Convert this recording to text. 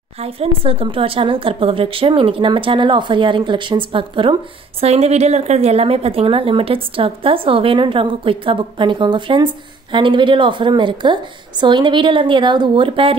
Hi friends, welcome to our channel Karpaga Vruksham. இன்றைக்கி நம்ம சேனலில் offer earring collections பார்க்க போகிறோம். ஸோ இந்த வீடியோவில் இருக்கிறது எல்லாமே பார்த்தீங்கன்னா லிமிடெட் ஸ்டாக் தான். ஸோ வேணுன்றவங்க குயிக்காக புக் பண்ணிக்கோங்க ஃப்ரெண்ட்ஸ். அண்ட் இந்த வீடியோவில் ஆஃபரும் இருக்குது. ஸோ இந்த வீடியோலேருந்து ஏதாவது ஒரு பேர்